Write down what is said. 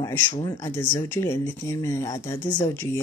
عدد زوجي لأن الاثنين من الأعداد الزوجية.